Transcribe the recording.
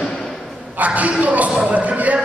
Aquilo que o nosso que ele era.